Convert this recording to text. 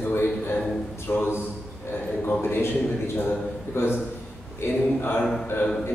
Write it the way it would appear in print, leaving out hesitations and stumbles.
Weight and throws in combination with each other, because in